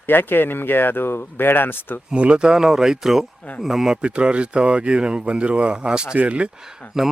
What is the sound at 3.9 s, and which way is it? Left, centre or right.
Speech, right.